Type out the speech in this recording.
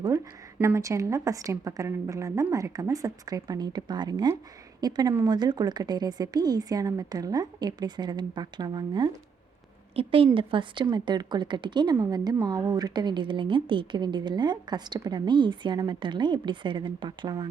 நம்ம சேனலை first time பார்க்குற நண்பர்களாக இருந்தால் மறக்காமல் சப்ஸ்கிரைப் பண்ணிவிட்டு பாருங்கள். இப்போ நம்ம முதல் கொழுக்கட்டை ரெசிபி ஈஸியான மெத்தடில் எப்படி செய்கிறதுன்னு பார்க்கலாம் வாங்க. இப்போ இந்த ஃபஸ்ட்டு மெத்தட் கொழுக்கட்டைக்கு நம்ம வந்து மாவை உருட்ட வேண்டியதில்லைங்க, தேய்க்க வேண்டியதில்லை, கஷ்டப்படாமல் ஈஸியான மெத்தடில் எப்படி செய்கிறதுன்னு பார்க்கலாம் வாங்க.